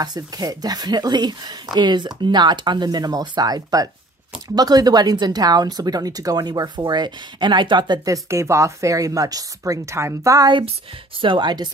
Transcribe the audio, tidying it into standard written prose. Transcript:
Massive kit definitely is not on the minimal side, but luckily the wedding's in town, so we don't need to go anywhere for it. And I thought that this gave off very much springtime vibes, so I decided